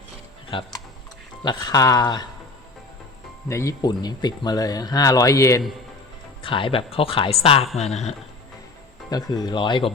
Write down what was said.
นะครับ ราคา ในญี่ปุ่นยังติดมาเลย500 เยน ขายแบบเขาขายซากมานะฮะ ก็คือ100กว่า